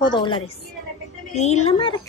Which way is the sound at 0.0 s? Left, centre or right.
Centre.